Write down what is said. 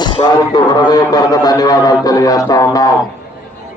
వారికి హృదయపూర్వక ధన్యవాదాలు తెలియజేస్తా ఉన్నాం.